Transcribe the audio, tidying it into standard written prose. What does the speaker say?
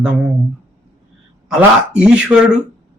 అలా ఈశ్వరుడు.